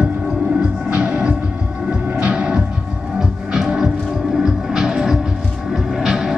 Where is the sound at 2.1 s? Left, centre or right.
Centre.